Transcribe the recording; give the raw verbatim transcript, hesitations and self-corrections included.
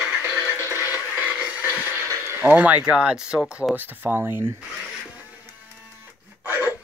Oh my god, so close to falling.